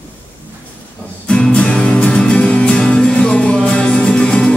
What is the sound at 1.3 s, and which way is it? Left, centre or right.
Music, centre.